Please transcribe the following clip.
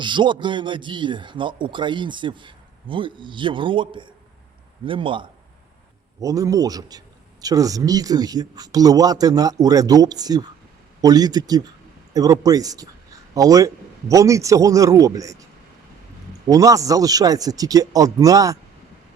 Жодної надії на українців в Європі нема. Вони можуть через мітинги впливати на урядовців, політиків європейських, але вони цього не роблять. У нас залишається тільки одна.